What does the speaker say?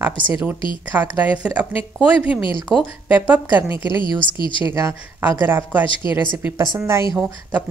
आप इसे रोटी, खाकरा या फिर अपने कोई भी मील को पेप अप करने के लिए यूज़ कीजिएगा। अगर आपको आज की रेसिपी पसंद आई हो तो अपने